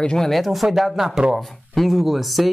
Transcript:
De um elétron foi dado na prova, 1,6